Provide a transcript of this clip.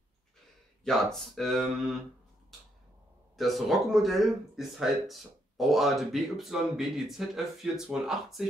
Ja, das Roco-Modell ist halt Bauart BY BDZF 482.